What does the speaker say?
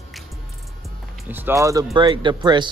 Install the brake depressor.